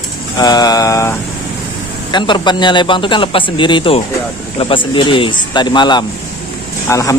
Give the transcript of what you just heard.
Kan perbannya Lebang itu kan lepas sendiri itu. Ya, lepas sendiri tadi malam.